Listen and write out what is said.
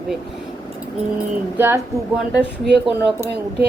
Just 2 ঘন্টা শুয়ে কোনো রকমে উঠে।